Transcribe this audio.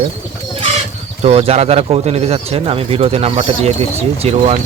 তো যারা যারা কবুতর নিতে চাচ্ছেন, আমি ভিডিওতে নাম্বারটা দিয়ে দিচ্ছি, 01।